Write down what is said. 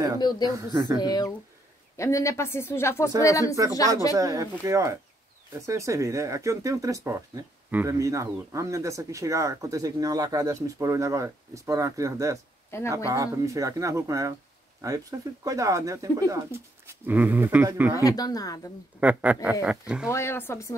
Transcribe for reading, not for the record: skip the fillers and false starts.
Meu Deus do céu. E a menina não é pra se sujar, fosse por ela não se sujar de jeito nenhum. É porque, olha, você vê, né? Aqui eu não tenho transporte, né? Pra mim ir na rua. Uma menina dessa aqui chegar, acontecer que nem uma lacrada dessa me esporou agora, esporar uma criança dessa. Rapaz, pra mim chegar aqui na rua com ela. Aí por isso que eu fico cuidado, né? Eu tenho cuidado. É danada. É. Ou ela sobe em cima.